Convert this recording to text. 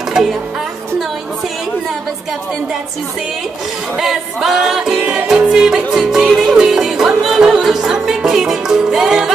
4, 8, 9, 10, na was gab's denn da zu sehen? Es war ihr Itsy Bitsy Teeny Weeny Honolulu Bikini. Der